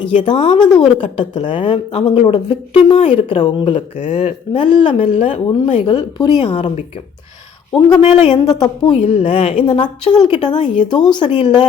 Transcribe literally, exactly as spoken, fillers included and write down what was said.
ஏதாவது ஒரு கட்டத்தில் அவங்களோட விக்டிமாக இருக்கிற உங்களுக்கு மெல்ல மெல்ல உண்மைகள் புரிய ஆரம்பிக்கும். உங்கள் மேலே எந்த தப்பும் இல்லை, இந்த நச்சுகள் கிட்ட தான் ஏதோ சரியில்லை.